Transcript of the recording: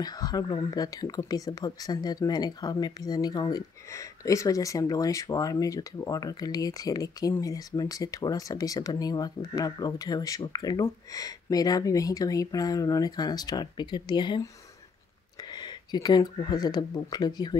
हर लोग बताती हूँ उनको पिज़्ज़ा बहुत पसंद है, तो मैंने कहा मैं पिज़्ज़ा नहीं खाऊंगी, तो इस वजह से हम लोगों ने शवारमे जो थे वो ऑर्डर कर लिए थे। लेकिन मेरे हस्बैंड से थोड़ा सा भी सब्र नहीं हुआ कि मैं अपना व्लॉग जो है वो शूट कर लूँ। मेरा भी वहीं का वहीं पड़ा है और उन्होंने खाना स्टार्ट भी कर दिया है क्योंकि उनको बहुत ज़्यादा भूख लगी हुई।